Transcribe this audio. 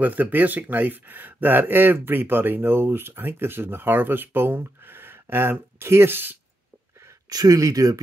With the basic knife that everybody knows, I think this is the Harvest Bone. Case truly do a